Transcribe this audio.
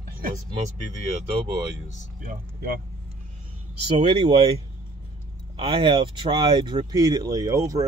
Must be the adobo I use. Yeah, yeah. So anyway, I have tried repeatedly over